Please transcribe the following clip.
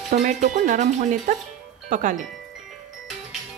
Tomato को नरम होने तक पका लें।